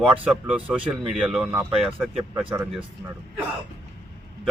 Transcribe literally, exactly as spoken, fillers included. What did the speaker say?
వాట్సాప్లో, సోషల్ మీడియాలో నాపై అసత్య ప్రచారం చేస్తున్నాడు.